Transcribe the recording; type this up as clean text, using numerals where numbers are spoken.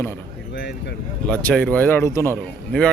1,25,000 అడుగుతున్నారు. నువ్వే.